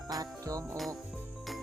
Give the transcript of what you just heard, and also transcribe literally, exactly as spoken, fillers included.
ปาดจอมออก